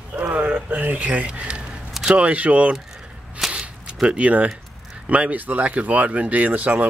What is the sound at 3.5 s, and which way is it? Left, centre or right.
Camera, right.